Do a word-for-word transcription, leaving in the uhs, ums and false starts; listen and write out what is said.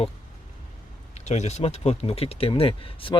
저 이제 스마트폰 등록했기 때문에 스마트.